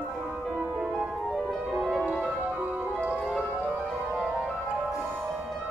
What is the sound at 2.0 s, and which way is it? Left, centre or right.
Music, centre.